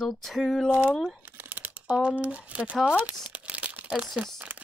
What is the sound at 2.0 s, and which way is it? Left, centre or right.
Speech, right.